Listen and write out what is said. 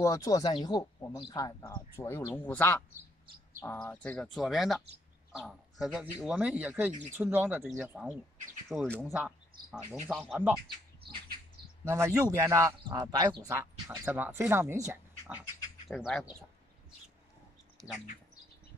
我坐山以后，我们看啊，左右龙虎沙，啊，这个左边的啊，可是我们也可以以村庄的这些房屋作为龙沙啊，龙沙环抱啊。那么右边呢啊，白虎沙啊，这么非常明显啊，这个白虎沙非常明显。